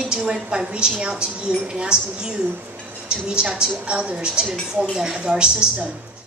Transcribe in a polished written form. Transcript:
Do it by reaching out to you and asking you to reach out to others to inform them of our system.